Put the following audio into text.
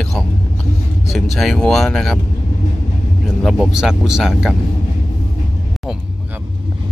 ของ สินชัยหัวนะครับ เป็นระบบซักอุตสาหกรรม ผมครับ